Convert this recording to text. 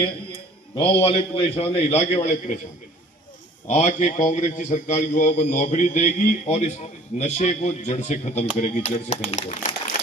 है, गांव वाले परेशान है, इलाके वाले परेशान है। आके कांग्रेस की सरकार युवाओं को नौकरी देगी और इस नशे को जड़ से खत्म करेगी, जड़ से खत्म करेगी।